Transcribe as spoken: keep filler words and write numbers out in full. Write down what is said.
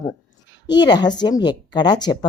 ఈ రహస్యం ఎక్కడా చెప్ప.